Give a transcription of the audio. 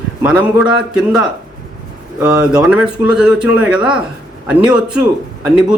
మనం కూడా కింద గవర్నమెంట్ స్కూల్లో చదివి వచ్చిన వాళ్ళమే కదా, అన్నీ వచ్చు, అన్ని.